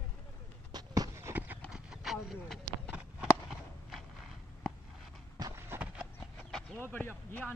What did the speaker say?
बहुत बढ़िया। ये।